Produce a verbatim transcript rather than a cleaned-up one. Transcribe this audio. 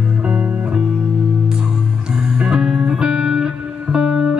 (no speech)